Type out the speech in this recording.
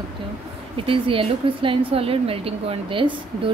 सकते हो। It is yellow crystalline solid, melting point this.